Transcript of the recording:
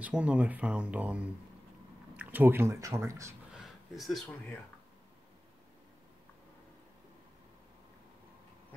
It's one that I found on Talking Electronics. It's this one here.